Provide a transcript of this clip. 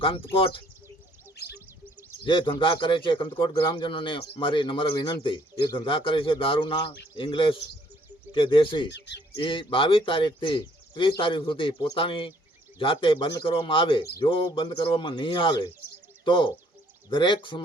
કંથકોટ જે ધંધા કરે છે, કંથકોટ ગ્રામજનોને મારી નમ્ર વિનંતી, એ ધંધા કરે છે દારૂના, ઇંગ્લિશ કે દેશી, એ 22 તારીખથી 30 તારીખ સુધી પોતાની જાતે બંધ કરવામાં આવે. જો બંધ કરવામાં નહીં આવે તો દરેક સમાજ.